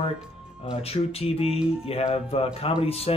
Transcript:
True TV, you have Comedy Central.